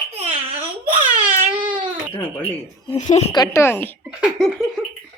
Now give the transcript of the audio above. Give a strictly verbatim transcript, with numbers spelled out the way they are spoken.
ಕಟ್ಟು ಹಂಗೆ.